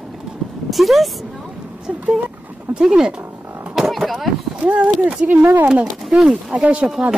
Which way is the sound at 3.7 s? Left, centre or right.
Centre.